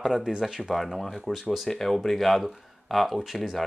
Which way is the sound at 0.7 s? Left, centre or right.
Centre.